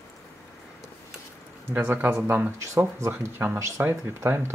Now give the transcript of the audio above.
Для заказа данных часов заходите на наш сайт viptime.